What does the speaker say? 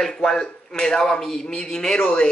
El cual me daba mi dinero.